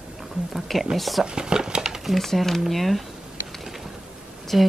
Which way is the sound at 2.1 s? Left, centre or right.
Centre.